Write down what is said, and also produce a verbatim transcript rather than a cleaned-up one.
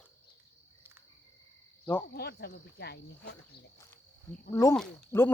เนาะ ฮอดสมปีไก่นี่ฮอดหั่นแหละ ลุ่มลุ่ม.